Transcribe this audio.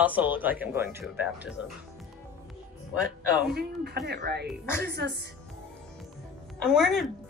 Also look like I'm going to a baptism. What? Oh. You didn't even put it right. What is this? I'm wearing a